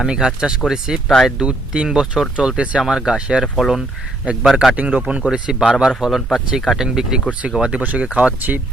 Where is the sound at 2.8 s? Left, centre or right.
Centre.